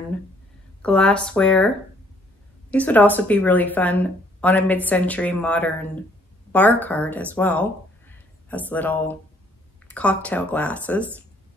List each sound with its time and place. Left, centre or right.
0.8 s speech: centre
2.7 s speech: centre